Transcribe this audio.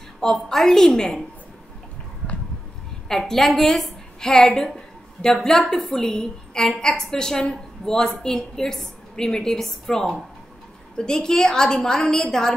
Of early man. At language had developed fully and expression was in its primitive form. तो देखिए, आदि मानव ने धार्मिक।